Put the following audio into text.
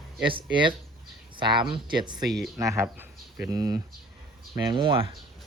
SS 374นะครับ เป็น แมงงัว